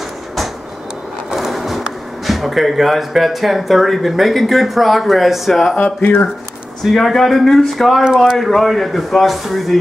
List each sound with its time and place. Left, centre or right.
1.3 s speech: centre
5.9 s speech: left
6.8 s a man's voice: centre